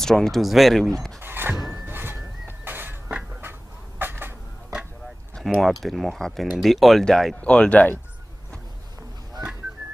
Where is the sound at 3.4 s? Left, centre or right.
Right.